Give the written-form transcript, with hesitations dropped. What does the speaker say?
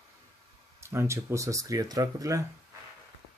A început să scrie track-urile.